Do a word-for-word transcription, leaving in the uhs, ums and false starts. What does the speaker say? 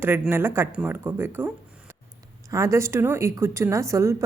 ಥ್ರೆಡ್ನೆಲ್ಲ cut ಮಾಡ್ಕೋಬೇಕು. ಆದಷ್ಟು ಈ ಕುಚ್ಚನ್ನ ಸ್ವಲ್ಪ.